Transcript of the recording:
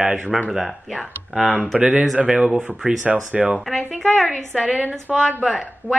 Guys, remember that. Yeah. But it is available for pre-sale still. And I think I already said it in this vlog, but